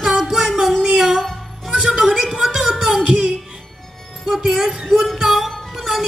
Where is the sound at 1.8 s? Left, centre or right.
Centre.